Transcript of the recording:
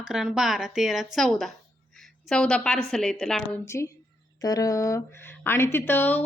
11, 12, 13, 14, 14 parcel आहेत लाडूंची. तर आणि तिथं.